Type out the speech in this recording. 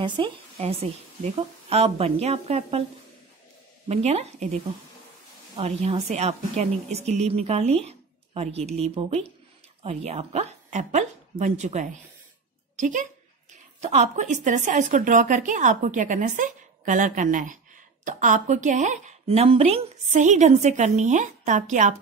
ऐसे ऐसे, देखो अब बन गया आपका एप्पल, बन गया ना, ये देखो। और यहाँ से आपको क्या इसकी लीव निकालनी है और ये लीव हो गई और ये आपका एप्पल बन चुका है। ठीक है, तो आपको इस तरह से इसको ड्रॉ करके आपको क्या करना है, इसे कलर करना है। तो आपको क्या है, नंबरिंग सही ढंग से करनी है ताकि आप।